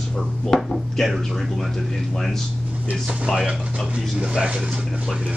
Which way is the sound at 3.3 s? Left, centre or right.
Centre.